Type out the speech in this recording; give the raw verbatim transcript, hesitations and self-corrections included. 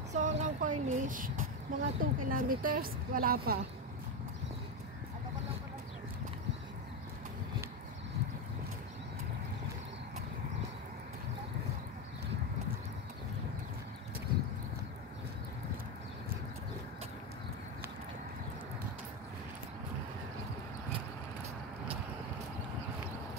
So hanggang Corniche, mga two kilometers, wala pa.